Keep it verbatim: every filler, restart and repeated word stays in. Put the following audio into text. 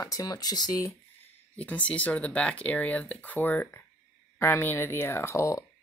Not too much to see. You can see sort of the back area of the court, or I mean of the uh, hull.